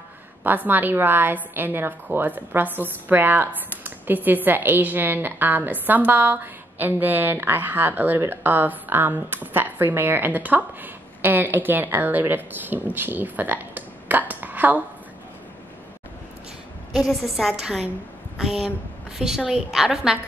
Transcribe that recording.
Basmati rice, and then of course Brussels sprouts. This is the Asian sambal, and then I have a little bit of fat-free mayo on the top, and again a little bit of kimchi for that gut health. It is a sad time. I am officially out of macro.